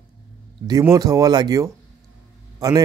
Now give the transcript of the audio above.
ધીમો થવા લાગ્યો અને.